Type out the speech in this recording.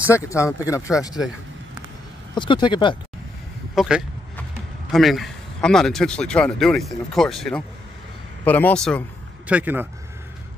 Second time I'm picking up trash today. Let's go take it back. Okay. I mean, I'm not intentionally trying to do anything, of course, you know. But I'm also taking a